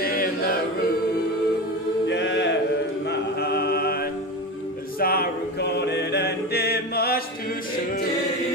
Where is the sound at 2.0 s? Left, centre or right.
Left.